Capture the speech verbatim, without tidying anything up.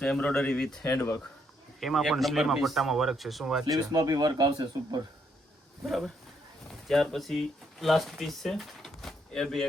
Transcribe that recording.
Embroidery with handwork. એક એમાં પણ સ્લીવમાં number piece. પટ્ટામાં work છે. શું વાત છે! સ્લીવ્સમાં બી વર્ક આવશે સુપર, બરાબર. ત્યાર પછી લાસ્ટ પીસ છે, એ બી.